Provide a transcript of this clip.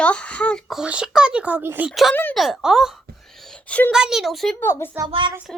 아, 거실까지 가기 귀찮은데. 순간이동 술법을 써봐야겠습니다.